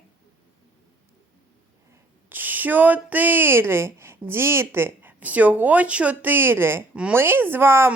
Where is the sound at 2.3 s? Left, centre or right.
Right.